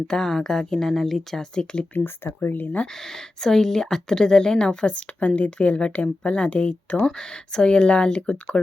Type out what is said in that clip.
ಅಂತ. ಹಾಗಾಗಿ ನಾನಲ್ಲಿ ಜಾಸ್ತಿ ಕ್ಲಿಪ್ಪಿಂಗ್ಸ್ ತಗೊಳ್ಳಿಲ್ಲ. ಸೊ ಇಲ್ಲಿ ಹತ್ರದಲ್ಲೇ ನಾವು ಫಸ್ಟ್ ಬಂದಿದ್ವಿ ಅಲ್ವಾ ಟೆಂಪಲ್, ಅದೇ ಇತ್ತು. ಸೊ ಎಲ್ಲ ಅಲ್ಲಿ.